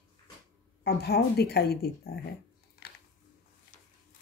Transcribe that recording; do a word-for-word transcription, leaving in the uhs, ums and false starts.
अभाव दिखाई देता है।